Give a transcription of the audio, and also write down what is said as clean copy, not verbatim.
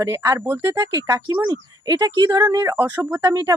আর বলতে থাকে, কাকিমণি এটা কি ধরনের অসভ্যতামিটা?